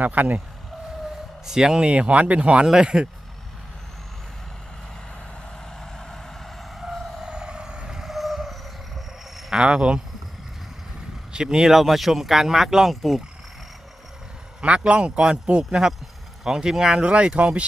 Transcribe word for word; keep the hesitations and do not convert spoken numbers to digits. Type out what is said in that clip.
ครับคันนี้ เสียงนี่หอนเป็นหอนเลย เอาครับผม คลิปนี้เรามาชมการ mark ร่องปลูก mark ร่องก่อนปลูกนะครับ ของทีมงานไร่ทองพิ